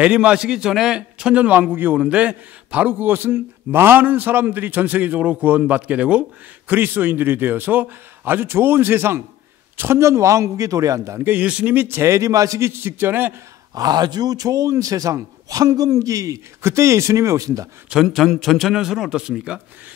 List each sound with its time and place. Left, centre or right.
0.0 s a man's voice: centre
2.0 s a man's voice: right
6.7 s a man's voice: right
11.3 s a man's voice: right
11.7 s a man's voice: right
12.0 s a man's voice: right
12.6 s a man's voice: right
13.7 s a man's voice: right
16.6 s a man's voice: right
18.0 s a man's voice: centre